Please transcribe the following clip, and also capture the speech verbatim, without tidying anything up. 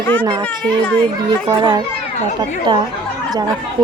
না খেয়ে দিয়ে বিয়ে করার ব্যাপারটা যারা।